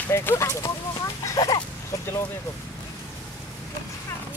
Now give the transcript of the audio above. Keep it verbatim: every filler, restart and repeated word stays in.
បេកុំចលោវាកុំ។